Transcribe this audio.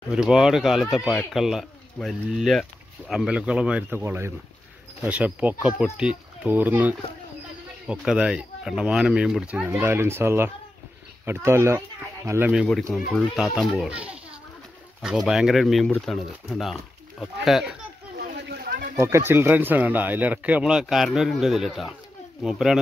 ഒരുപാട് കാലത്തെ പഴക്കമുള്ള വലിയ അമ്പലക്കുളമായിരുന്ന കുളമായിരുന്നു. പക്ഷെ പൊക്കെ പൊട്ടി തൂർന്ന് ഒക്കതായി. കണ്ടമാനം മീൻ പിടിച്ചിരുന്നു. എന്തായാലും ഇൻഷാ അല്ലാ അടുത്ത കൊല്ലം നല്ല മീൻ പിടിക്കണം. ഫുൾ താത്താൻ പോവാണ്. അപ്പോൾ ഭയങ്കര ഒരു മീൻ പിടുത്താണിത് കണ്ടാ. ഒക്കെ ചിൽഡ്രൻസ് ആണ് കണ്ടാ. അതിലിടക്ക് നമ്മളെ കാരണവരുണ്ട് ഇതിൽ കേട്ടാ. മൂപ്പരാണ്.